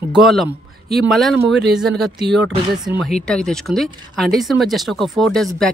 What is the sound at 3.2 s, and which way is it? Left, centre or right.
Speech, centre.